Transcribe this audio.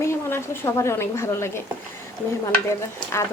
মেহমান আসলে সবারই অনেক ভালো লাগে, মেহমানদের আদর।